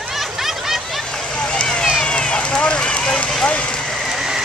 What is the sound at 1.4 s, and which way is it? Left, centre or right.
Vehicle, left.